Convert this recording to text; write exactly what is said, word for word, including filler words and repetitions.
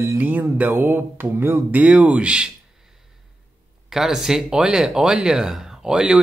Linda, Oppo, meu Deus! Cara, você olha, olha, olha.